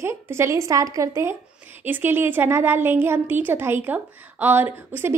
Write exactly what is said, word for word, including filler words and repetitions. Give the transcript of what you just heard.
तो चलिए स्टार्ट करते हैं। इसके लिए चना दाल लेंगे हम तीन चौथाई कप और उसे।